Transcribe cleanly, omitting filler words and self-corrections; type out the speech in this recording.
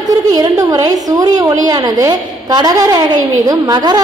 வருடத்திற்கு 2 முறை சூரிய ஒளியானது கடக ரேகை மீதும் மகர